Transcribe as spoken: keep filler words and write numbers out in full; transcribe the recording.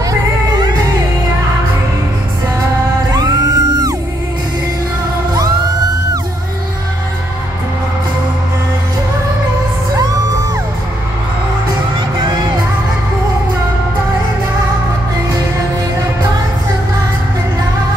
Baby, aking sarili. Kailangan kong magpahinga, patayin ang ilaw pansamantala.